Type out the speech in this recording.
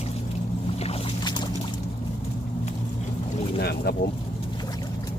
มีน้ำครับผม